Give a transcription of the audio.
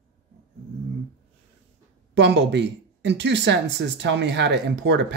Bumblebee, in 2 sentences, tell me how to import a